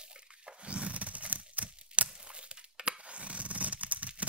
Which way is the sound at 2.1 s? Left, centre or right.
Right.